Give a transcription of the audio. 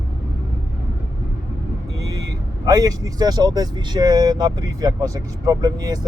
A jeśli chcesz, odezwij się na priv, jak masz jakiś problem, nie jestem.